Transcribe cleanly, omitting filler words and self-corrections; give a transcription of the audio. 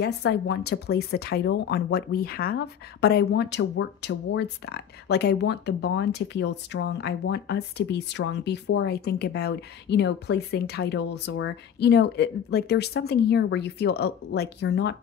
Yes, I want to place a title on what we have, but I want to work towards that. Like, I want the bond to feel strong. I want us to be strong before I think about, you know, placing titles or, you know, like there's something here where you feel like you're not